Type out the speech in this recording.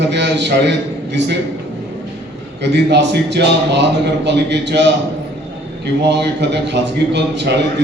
एखाद्या शाळेत दिसेल, कधी नाशिकच्या महानगरपालिकेच्या किंवा एखाद्या खाजगी पण शाळेत.